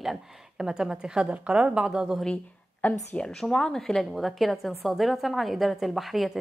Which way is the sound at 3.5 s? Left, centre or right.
Centre.